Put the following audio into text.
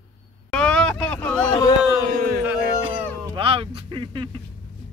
Wow.